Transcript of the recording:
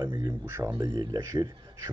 İqlim quşağında yerləşir.